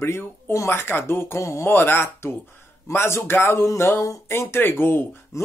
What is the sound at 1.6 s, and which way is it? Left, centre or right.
Speech, left.